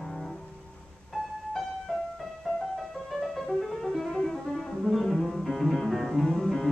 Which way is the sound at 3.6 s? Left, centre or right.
Centre.